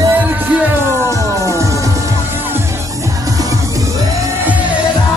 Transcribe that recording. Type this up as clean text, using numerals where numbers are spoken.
Sergio.